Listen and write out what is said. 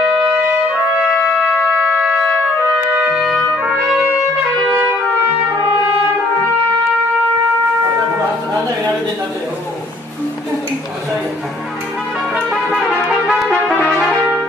(no speech)